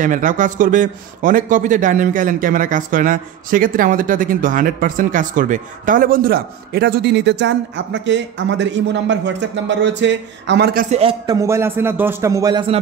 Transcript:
ক্যামেরাটাও কাজ করবে। অনেক কপিতে dynamic island camera কাজ করে না, সেক্ষেত্রে আমাদেরটাতে কিন্তু 100% কাজ করবে। তাহলে বন্ধুরা, এটা যদি নিতে চান, আপনাকে আমাদের imo number, WhatsApp number রয়েছে। আমার কাছে একটা মোবাইল আছে না, 10টা মোবাইল আছে না।